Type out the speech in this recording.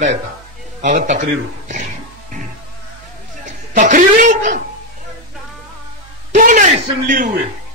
ته هغه تقریر وکړ، تقریر وکړ، ټوله اسمبلی وویل.